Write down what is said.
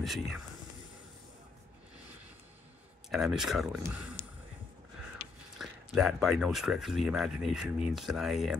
And I miss cuddling. That, by no stretch of the imagination, means that I am